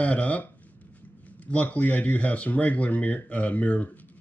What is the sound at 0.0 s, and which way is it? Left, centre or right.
Speech, left.